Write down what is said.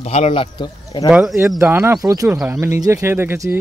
ভালো লাগতো। এর দানা প্রচুর হয়, আমি নিজে খেয়ে দেখেছি।